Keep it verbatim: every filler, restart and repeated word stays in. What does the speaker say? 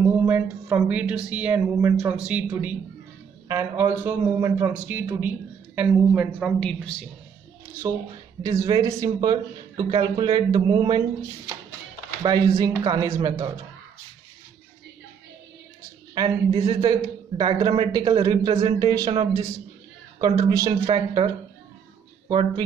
Movement from B to C and movement from C to D, and also movement from C to D and movement from D to C. So it is very simple to calculate the movement by using Kani's method. And this is the diagrammatical representation of this contribution factor. What we